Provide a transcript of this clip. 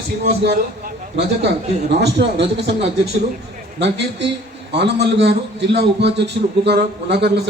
శ్రీనివాస్ గారు రాష్ట్ర రజక సంఘ అధ్యక్షులు, నకీర్తి బాలమల్లు గారు జిల్లా ఉపాధ్యక్షులు, ఉగ్గు కళాకారుల.